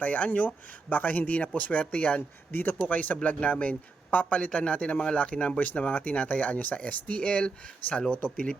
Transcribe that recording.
Tayaan nyo, baka hindi na po swerte yan. Dito po kayo sa vlog namin, papalitan natin ang mga lucky numbers na mga tinatayaan nyo sa STL, sa Lotto Pilipinas.